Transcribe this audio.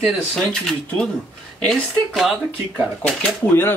Interessante de tudo é esse teclado aqui, cara. Qualquer poeira